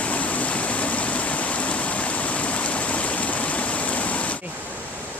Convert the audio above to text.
(no speech)